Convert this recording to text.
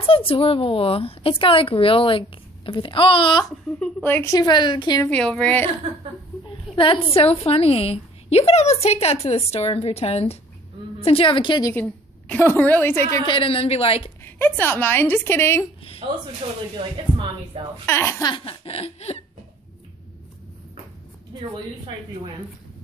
That's adorable. It's got like real like everything. Oh, like she put a canopy over it. That's so funny. You could almost take that to the store and pretend. Since you have a kid, you can go really take your kid and then be like, it's not mine, just kidding. Ellis would totally be like, it's mommy's though. Here, will you try to win?